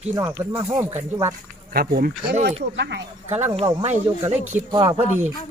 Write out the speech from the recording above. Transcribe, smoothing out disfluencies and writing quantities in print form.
พี่น้องเพิ่นมาโฮมกันอยู่วัด ครับผม เดี๋ยวหนูเอาธูปมาให้ กำลังเว้าไม่อยู่ก็เลยคิดพอพอดี